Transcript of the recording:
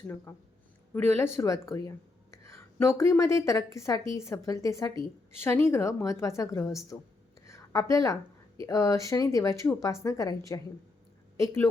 नका. व्हिडिओला सुरुवात करूया. नोकरीमध्ये तरक्कीसाठी, सफलतेसाठी शनिग्रह महत्त्वाचा ग्रह असतो. आपल्याला शनिदेवाची उपासना करायची आहे. एक.